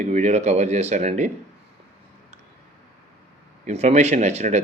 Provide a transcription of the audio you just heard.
వీడియోలో కవర్ చేశానండి. ఇన్ఫర్మేషన్ నచ్చినట్టయితే.